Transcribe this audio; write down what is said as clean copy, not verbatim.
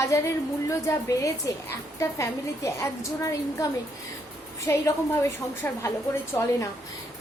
বাজারের মূল্য যা বেড়েছে, একটা ফ্যামিলিতে একজনের ইনকামে সেই রকমভাবে সংসার ভালো করে চলে না।